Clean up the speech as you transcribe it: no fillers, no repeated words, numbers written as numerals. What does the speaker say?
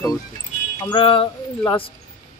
আমরা লাস্ট।